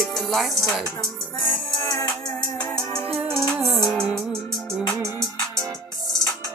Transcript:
Hit the like button.